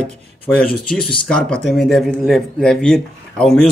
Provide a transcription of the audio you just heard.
foi à justiça, o Scarpa também deve ir ao mesmo.